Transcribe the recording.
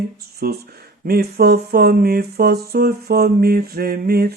Sus, mi, fa, fa, mi, fa, sol, fa, mi, re, mi.